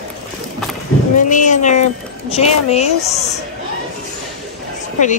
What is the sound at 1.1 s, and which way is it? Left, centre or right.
Speech, left.